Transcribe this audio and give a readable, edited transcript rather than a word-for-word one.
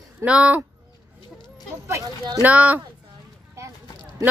No. No.